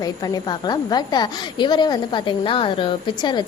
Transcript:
Wait பண்ணி பார்க்கலாம். But இவரே வந்து பார்த்தீங்கன்னா ஒரு பிக்சர் வச்சு.